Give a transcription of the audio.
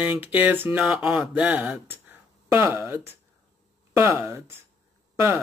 It's not all that, but.